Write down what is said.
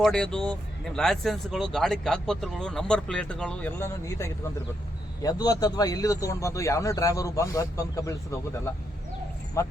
ಹೊಡೆಯೋದು, ನಿಮ್ಮ ಲೈಸೆನ್ಸ್ಗಳು, ಗಾಡಿ ಕಾಗಪತ್ರಗಳು, ನಂಬರ್ ಪ್ಲೇಟ್ಗಳು ಎಲ್ಲನೂ ನೀಟಾಗಿ ಇಟ್ಕೊಂಡಿರ್ಬೇಕು. ಯದ್ವಾ ತದ್ವಾ ಎಲ್ಲಿದು ತೊಗೊಂಡು ಬಂದು ಯಾವನೇ ಡ್ರೈವರು ಬಂದು ಹತ್ತು ಬಂದು ಕಬ್ಬಿಳಿಸೋದು ಹೋಗೋದೆಲ್ಲ. ಮತ್ತು.